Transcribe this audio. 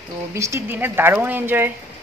তো বৃষ্টির দিনে দারুণ এনজয়।